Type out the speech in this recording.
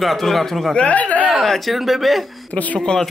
Gato, no gato, no gato. Não, não, atira no bebê. Trouxe chocolate.